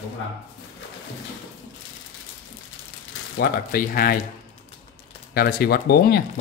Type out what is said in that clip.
45. Watch Active 2, Galaxy Watch 4 nha.